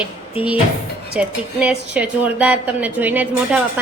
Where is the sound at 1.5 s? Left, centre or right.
Centre.